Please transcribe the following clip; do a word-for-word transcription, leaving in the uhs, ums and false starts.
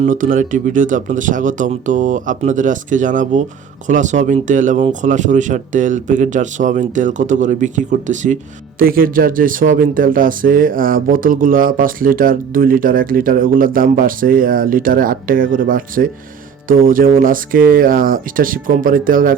নতুন আরেকটি ভিডিওতে আপনাদের স্বাগতম। তো আপনাদের আজকে জানাবো খোলা সয়াবিন তেল এবং খোলা সরিষার তেল, প্যাকেট জার সয়াবিন তেল কত করে বিক্রি করতেছি। প্যাকেট জার যে সয়াবিন তেলটা আছে, বোতলগুলো পাঁচ লিটার, দুই লিটার, এক লিটার, ওগুলোর দাম বাড়ছে, লিটারে আট টাকা করে বাড়ছে। তো যেমন আজকে স্টারশিপ কোম্পানির তেল।